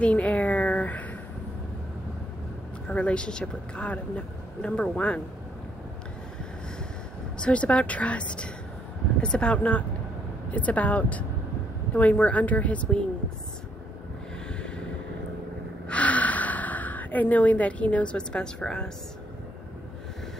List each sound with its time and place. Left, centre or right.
0.0 s a sound: centre
2.9 s a woman's voice: centre
7.3 s a woman's voice: centre
15.9 s gasp: left